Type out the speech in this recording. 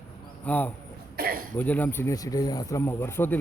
હા, ભોજલધામ senior citizen આશ્રમમાં વર્ષોથી.